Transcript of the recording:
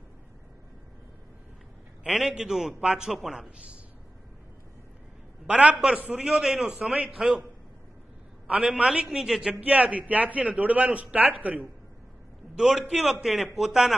એણે કીધું, હું પાછો પણ આવીશ. બરાબર સૂર્યોદયનો સમય થયો અને માલિકની જે જગ્યા હતી ત્યાંથી એને દોડવાનું સ્ટાર્ટ કર્યું. દોડતી વખતે એને પોતાના